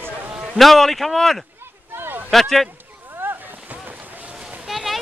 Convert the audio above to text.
No, Ollie, come on. That's it.